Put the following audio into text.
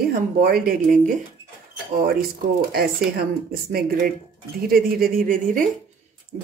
हम boiled egg लेंगे और इसको ऐसे हम इसमें ग्रेट धीरे धीरे धीरे धीरे।